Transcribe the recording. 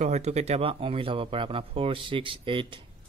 হয়তো কেতিয়াবা অমিল হ'ব পাৰে আপোনাৰ 4, 6, 8।